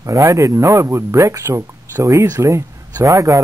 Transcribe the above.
But I didn't know it would break so easily, so I got